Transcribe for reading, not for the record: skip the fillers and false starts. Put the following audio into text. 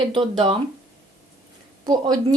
Додам по одній.